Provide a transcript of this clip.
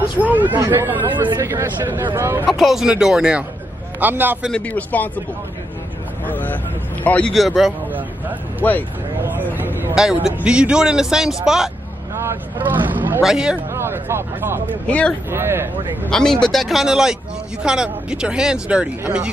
What's wrong with you? No one's taking that shit in there, bro. I'm closing the door now. I'm not finna be responsible. Oh, you good, bro? Wait. Hey, do you do it in the same spot? No, just put it on. Right here? No, the top. Here? Yeah. I mean, but that kind of like, you kind of get your hands dirty. I mean, you.